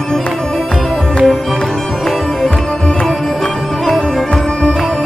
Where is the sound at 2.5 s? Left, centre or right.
Left.